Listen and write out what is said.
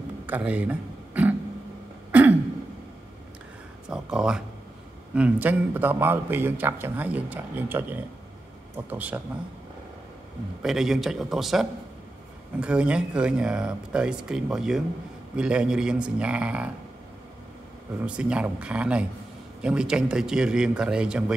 ការ៉េណាសកអញ្ចឹងបន្ទាប់មកពេលយើងចាប់ចឹងហើយយើងចាក់យើងចុចនេះ auto set មកពេលដែលយើងចុច auto set នឹងឃើញទេឃើញផ្ទៃ screen របស់យើងវាលែងរាងសញ្ញារំខានហើយអញ្ចឹងវាចេញទៅជារាងការ៉េអញ្ចឹងវិញ។